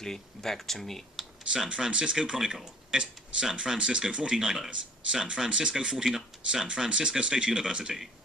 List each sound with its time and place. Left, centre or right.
0.0 s speech: centre
1.5 s speech: centre